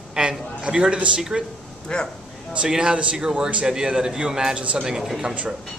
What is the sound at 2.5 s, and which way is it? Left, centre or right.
A man's voice, centre.